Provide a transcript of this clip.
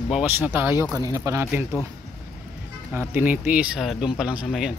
Bawas na tayo, kanina pa natin to tinitiis, doon pa lang sa may.